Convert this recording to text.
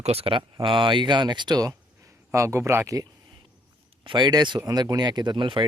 ಅದಕ್ಕೋಸ್ಕರ ಈಗ ನೆಕ್ಸ್ಟು ಗೊಬ್ಬರ ಹಾಕಿ 5 ಡೇಸು, ಅಂದರೆ ಗುಣಿ ಹಾಕಿದ್ದಾದ್ಮೇಲೆ 5.